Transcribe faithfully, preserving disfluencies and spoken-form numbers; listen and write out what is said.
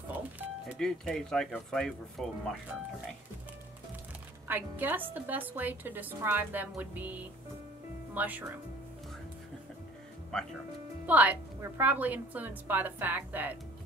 It do taste like a flavorful mushroom to me. I guess the best way to describe them would be mushroom. Mushroom. But we're probably influenced by the fact that